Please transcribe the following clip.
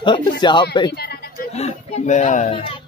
Siapa itu? Nah.